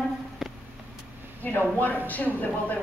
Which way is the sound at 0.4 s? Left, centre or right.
Centre.